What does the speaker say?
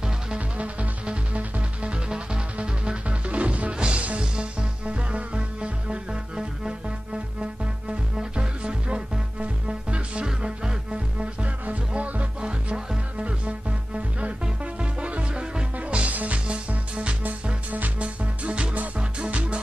Bad guys. Never have nothing better to say. Gonna lose at the end of the day. Okay, listen, crew. This tune, okay, is going out to all the Vibe Tribe members. Okay, all the genuine crew. Okay. You could have black, you could have.